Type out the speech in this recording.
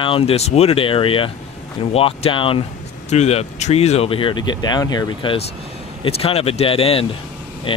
This wooded area and walk down through the trees over here to get down here because it's kind of a dead end.